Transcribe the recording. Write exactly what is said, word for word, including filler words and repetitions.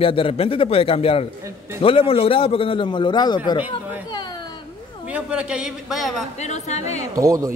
De repente te puede cambiar. No lo hemos logrado porque no lo hemos logrado, pero... Mío, pero que ahí vaya, va. Pero sabe. Todo.